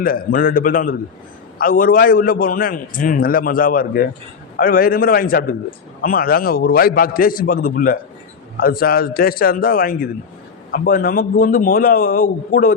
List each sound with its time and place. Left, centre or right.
0.0 s a man's voice: left